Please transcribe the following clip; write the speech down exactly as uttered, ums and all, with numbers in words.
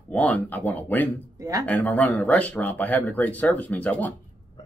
One, I want to win. Yeah. And if I'm running a restaurant, by having a great service means I won.